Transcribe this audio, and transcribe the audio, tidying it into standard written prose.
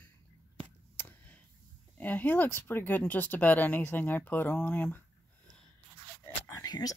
Yeah, he looks pretty good in just about anything I put on him. And here's